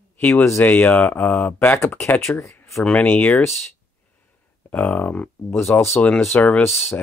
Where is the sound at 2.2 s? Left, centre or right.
Left.